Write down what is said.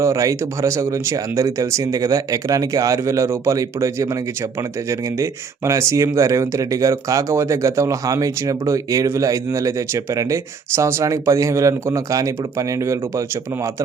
రైతు భరోసా గురించి అందరికీ తెలిసిందే కదా. ఎకరానికి 6,000 రూపాయలు ఇప్పుడు వచ్చి మనకి చెప్పడం అయితే జరిగింది మన సీఎం గారు రేవంత్ రెడ్డి గారు. కాకపోతే గతంలో హామీ ఇచ్చినప్పుడు 7,500 అయితే చెప్పారండి. సంవత్సరానికి 15,000 అనుకున్నాం, కానీ ఇప్పుడు 12,000 రూపాయలు చొప్పున మాత్రం.